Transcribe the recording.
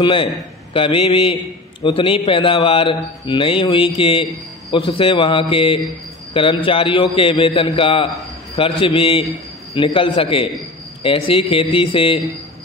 उसमें कभी भी उतनी पैदावार नहीं हुई कि उससे वहाँ के कर्मचारियों के वेतन का खर्च भी निकल सके। ऐसी खेती से।